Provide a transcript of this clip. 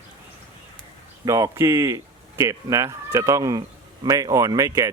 ดอกที่เก็บนะ จะต้องไม่อ่อนไม่แก่